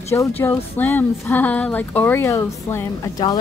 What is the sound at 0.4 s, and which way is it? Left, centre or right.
Music, centre.